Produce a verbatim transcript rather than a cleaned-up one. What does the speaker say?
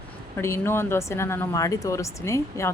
ನೋಡಿ, ಇನ್ನೂ ಒಂದು ದೋಸೆನ ನಾನು ಮಾಡಿ ತೋರಿಸ್ತೀನಿ ಯಾವ.